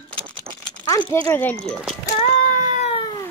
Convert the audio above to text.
I'm bigger than you. Ah!